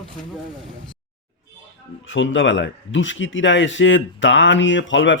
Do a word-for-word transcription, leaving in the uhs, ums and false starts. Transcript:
সন্ধ্যাবেলায় দুষ্কৃতীরা এসে দা নিয়ে ফল ব্যবসা।